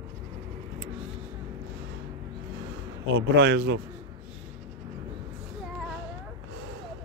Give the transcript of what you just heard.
O, Brian znów.